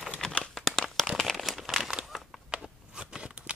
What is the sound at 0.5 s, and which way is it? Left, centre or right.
Crumpling, centre.